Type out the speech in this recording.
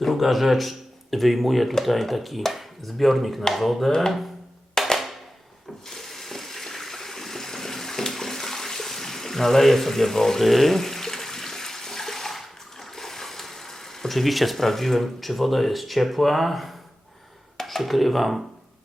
Druga rzecz, wyjmuję tutaj taki zbiornik na wodę. Naleję sobie wody. Oczywiście sprawdziłem, czy woda jest ciepła. Przykrywam.